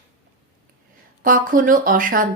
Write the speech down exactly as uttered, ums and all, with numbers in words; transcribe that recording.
কখনো অশান্ত।